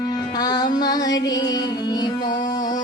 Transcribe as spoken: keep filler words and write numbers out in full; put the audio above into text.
আমারে।